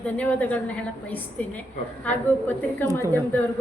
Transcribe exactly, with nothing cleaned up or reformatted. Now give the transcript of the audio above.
ಧನ್ಯವಾದಗಳನ್ನ ಹೇಳಕ್ಕೆ ಬಯಸ್ತೀನಿ ಹಾಗೂ ಪತ್ರಿಕಾ ಮಾಧ್ಯಮದವ್ರಿಗೂ.